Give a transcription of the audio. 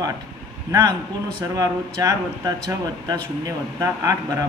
8 ના અંકોનો સરવાળો 4 વત્તા 6 વત્તા 0 વત્તા 8 બરાબર.